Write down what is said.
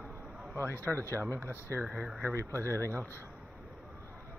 Well, he started jamming. Let's hear if he plays anything else.